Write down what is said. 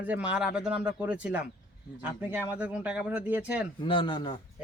যে মার আবেদন আমরা করেছিলাম, আপনি কি আমাদের কোনো টাকা পয়সা দিয়েছেন? না না না।